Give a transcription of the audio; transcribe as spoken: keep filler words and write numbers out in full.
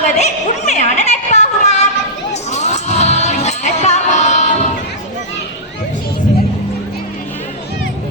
உண்மையான நட்பாகுமாம். நட்பாகும்.